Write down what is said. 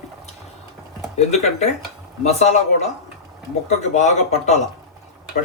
ఎందుకంటే మసాలా కూడా ముక్కకి బాగా పట్టాల.